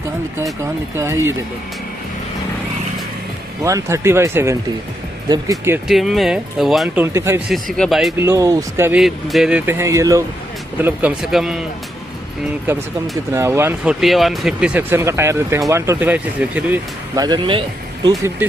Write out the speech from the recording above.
कहाँ लिखा है, कहाँ लिखा है, ये देखो 130/70। जबकि KTM में 125 सीसी का बाइक लो उसका भी दे देते हैं ये लोग, मतलब कम से कम कितना 140 या 150 सेक्शन का टायर देते हैं 125 सीसी। फिर भी बजाज में 250।